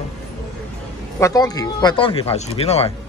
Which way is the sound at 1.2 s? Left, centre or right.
Centre.